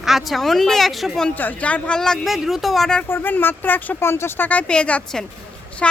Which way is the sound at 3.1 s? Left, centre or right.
Left.